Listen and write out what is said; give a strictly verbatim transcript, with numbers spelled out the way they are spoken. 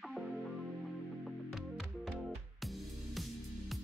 (no speech)